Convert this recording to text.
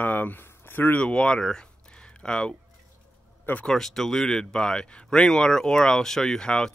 through the water, of course diluted by rainwater, or I'll show you how